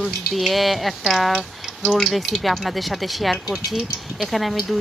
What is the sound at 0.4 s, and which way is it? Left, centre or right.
Speech, centre.